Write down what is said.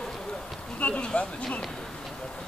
Burada durun. Burada durun.